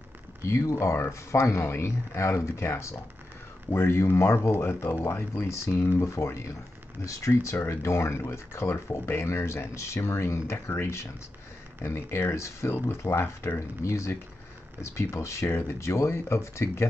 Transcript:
You are finally out of the castle, where you marvel at the lively scene before you. The streets are adorned with colorful banners and shimmering decorations, and the air is filled with laughter and music as people share the joy of togetherness.